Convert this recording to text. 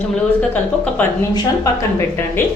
కొంచెం లూజ్గా కలిపి ఒక 10 నిమిషాలు పక్కన పెట్టండి.